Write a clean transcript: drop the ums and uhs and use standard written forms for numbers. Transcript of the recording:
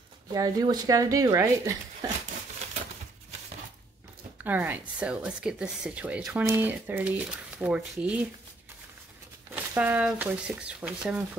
You gotta do what you gotta do, right? All right, so let's get this situated. 20, 30, 40, 45, 46, 47,